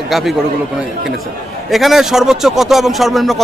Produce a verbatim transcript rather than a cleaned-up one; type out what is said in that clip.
গাভী গরুগুলো কিনে- কিনেছেন। এখানে সর্বোচ্চ কত এবং সর্বনিম্ন কত?